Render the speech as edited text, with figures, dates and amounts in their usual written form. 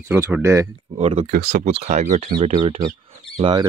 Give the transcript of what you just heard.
कचरो छोड़े है और तो सब कुछ खाएगा अठीने बैठे बैठे लाग।